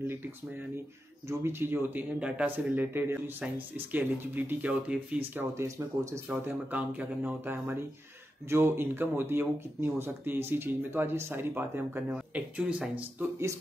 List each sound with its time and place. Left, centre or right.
0.0 s speech: right
2.1 s speech: centre
2.5 s speech: right
5.6 s speech: right
6.3 s speech: right
12.4 s speech: centre